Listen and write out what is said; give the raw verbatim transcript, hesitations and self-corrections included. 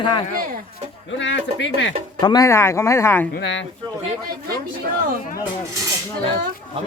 ถ่าย หนูนา speak ไหม เขาไม่ให้ถ่ายเขาไม่ให้ถ่าย หนูนา Take video. Hello.